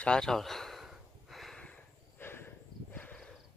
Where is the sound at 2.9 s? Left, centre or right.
Left.